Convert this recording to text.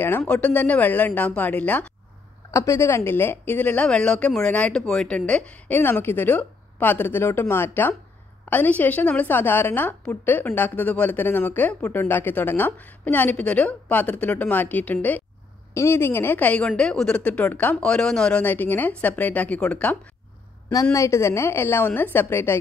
ഒട്ടും തന്നെ വെള്ളം ഉണ്ടാകാൻ പാടില്ല. അപ്പോൾ ഇത് കണ്ടില്ലേ, ഇതിലുള്ള വെള്ളമൊക്കെ മുഴുവനായിട്ട് പോയിട്ടുണ്ട്. ഇനി നമുക്കിതൊരു പാത്രത്തിലോട്ട് മാറ്റാം. അതിനുശേഷം നമ്മൾ സാധാരണ പുട്ട് ഉണ്ടാക്കുന്നത് പോലെ തന്നെ നമുക്ക് പുട്ടുണ്ടാക്കി തുടങ്ങാം. അപ്പോൾ ഞാനിപ്പോൾ ഇതൊരു പാത്രത്തിലോട്ട് മാറ്റിയിട്ടുണ്ട്. ഇനി ഇതിങ്ങനെ കൈകൊണ്ട് ഉതിർത്തിട്ട് കൊടുക്കാം. ഓരോന്നോരോന്നായിട്ട് ഇങ്ങനെ സെപ്പറേറ്റ് ആക്കി കൊടുക്കാം. നന്നായിട്ട് തന്നെ എല്ലാം ഒന്ന് സെപ്പറേറ്റ് ആക്കി.